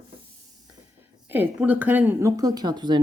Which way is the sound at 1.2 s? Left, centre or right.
Centre.